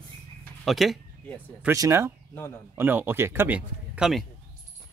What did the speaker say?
Okay? Yes. Preach now? No. Oh no. Okay, come in. Come in.